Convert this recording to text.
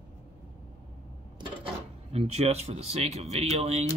And just for the sake of videoing,